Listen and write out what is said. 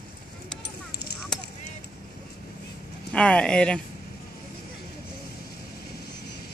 All right, Aiden.